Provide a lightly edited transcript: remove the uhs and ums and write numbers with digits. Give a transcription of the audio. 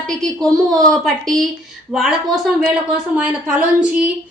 పార్టీకి కొమ్ము పట్టి వాళ్ళ కోసం వీళ్ళ కోసం ఆయన తలొంచి.